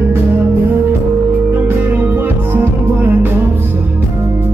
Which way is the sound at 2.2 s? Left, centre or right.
Right.